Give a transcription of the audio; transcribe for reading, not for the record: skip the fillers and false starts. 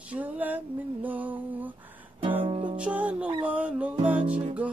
You let me know. I've been trying to learn to let you go.